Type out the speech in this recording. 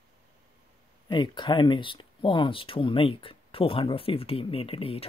A chemist wants to make 250 ml.